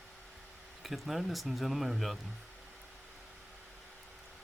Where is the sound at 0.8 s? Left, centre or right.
Centre.